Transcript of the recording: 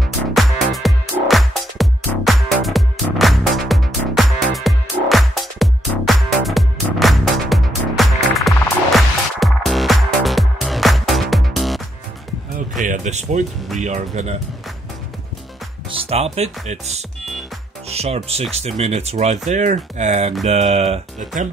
Okay, at this point we are gonna stop it. It's sharp 60 minutes right there, and the